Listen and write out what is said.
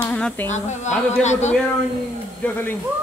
No tengo. ¿Cuánto tiempo tuvieron, Jocelyn?